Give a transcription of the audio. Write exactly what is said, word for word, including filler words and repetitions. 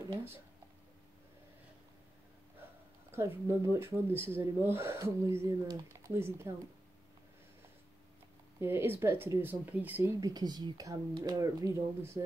Guys. I can't even remember which one this is anymore. I'm losing, uh, losing count. Yeah, it is better to do this on P C because you can uh, read all this. Uh,